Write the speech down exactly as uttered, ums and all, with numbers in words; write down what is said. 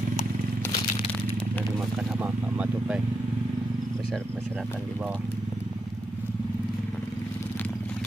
Lagi makan hama hama tupai besar berserakan di bawah.